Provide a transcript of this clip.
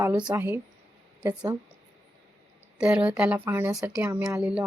चालूच आहे त्याचं. तर त्याला पाहण्यासाठी आम्ही आलेलो.